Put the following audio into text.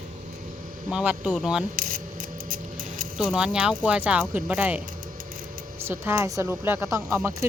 มาวัดตู้นอน ตู้นอนยาวกว่าจ้า เอาขึ้นบ่ได้ สุดท้ายสรุปแล้วก็ต้องเอามาขึ้น